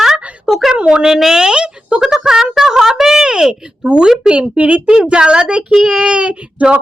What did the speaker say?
তোকে মনে নেই? তোকে তো কানতে হবে। তুই প্রেম প্রীতির জ্বালা দেখিয়ে।